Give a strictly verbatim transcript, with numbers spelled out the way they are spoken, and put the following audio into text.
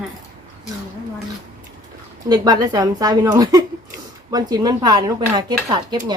เด็กบัตรและสามสายพี่น้อง วันจินมันผ่านลงไปหาเก็บสัตว์เก็บหยัง